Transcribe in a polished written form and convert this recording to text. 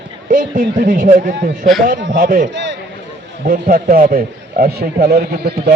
এই তিনটি বিষয়ে কিন্তু সমানভাবে গুণ থাকতে হবে, আর সেই খেলোয়াড়ই কিন্তু।